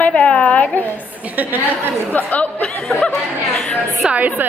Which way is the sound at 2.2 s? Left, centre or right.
Left.